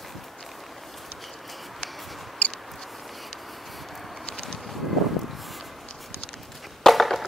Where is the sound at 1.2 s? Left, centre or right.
Centre.